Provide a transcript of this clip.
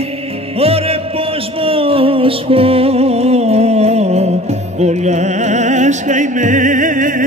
Ωρε πως μοσχοβολάς καημένε.